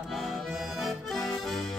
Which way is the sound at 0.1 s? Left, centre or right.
Centre.